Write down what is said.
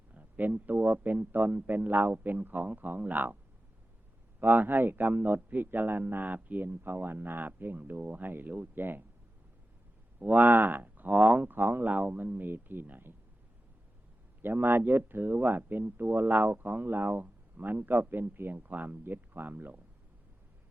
เป็นตัวเป็นตนเป็นเราเป็นของของเรา ก็ให้กำหนดพิจารณาเพียรภาวนาเพ่งดูให้รู้แจ้ง ว่าของของเรามันมีที่ไหน จะมายึดถือว่าเป็นตัวเราของเรา มันก็เป็นเพียงความยึดความหลง